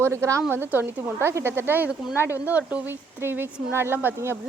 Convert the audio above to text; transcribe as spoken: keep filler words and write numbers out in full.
ஒரு கிராம் வந்து தொண்ணூற்றி மூணு ரூபா. கிட்டத்தட்ட இதுக்கு முன்னாடி வந்து ஒரு two weeks three weeks முன்னாடிலாம் பார்த்தீங்க அப்படின்னா.